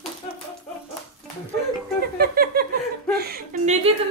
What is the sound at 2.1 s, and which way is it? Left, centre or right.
Speech, right.